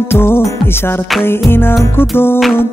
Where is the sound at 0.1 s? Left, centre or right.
Left.